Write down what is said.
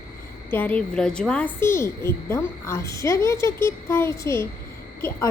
ત્યારે વ્રજવાસી એકદમ આશ્ચર્યચકિત થાય છે કે.